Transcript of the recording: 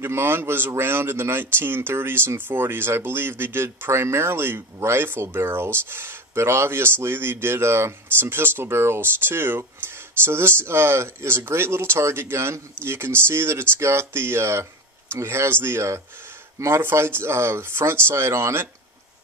Dumonde was around in the 1930s and 40s. I believe they did primarily rifle barrels, but obviously they did some pistol barrels too. So this is a great little target gun. You can see that it's got the it has the modified front sight on it.